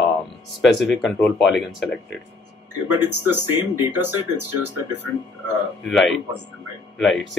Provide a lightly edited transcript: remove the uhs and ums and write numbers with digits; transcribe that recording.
specific control polygon selected. Okay, but it's the same data set, it's just a different right. Polygon, right? Right.